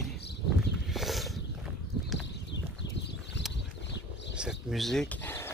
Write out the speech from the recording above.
Cette musique.